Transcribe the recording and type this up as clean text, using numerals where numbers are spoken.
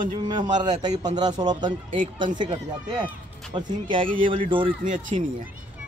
पंचमी में हमारा रहता है कि 15-16 पतंग एक पतंग से कट जाते हैं, पर सीन क्या है कि ये वाली डोर इतनी अच्छी नहीं है।